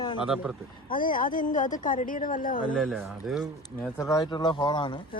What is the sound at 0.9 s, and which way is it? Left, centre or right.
A woman's voice, left.